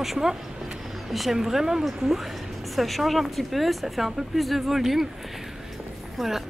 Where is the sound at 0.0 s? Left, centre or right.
Centre.